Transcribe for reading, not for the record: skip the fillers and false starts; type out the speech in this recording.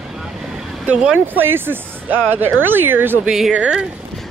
The one place is the early years will be here.